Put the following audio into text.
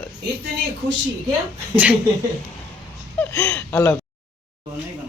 ઇતની ખુશી કેમ? હાલો.